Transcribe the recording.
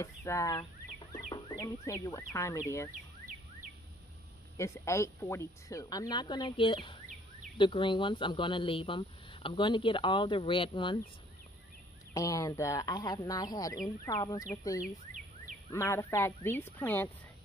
It's, let me tell you what time it is. It's 8:42. I'm not going to get the green ones. I'm going to leave them. I'm going to get all the red ones. And I have not had any problems with these. Matter of fact, these plants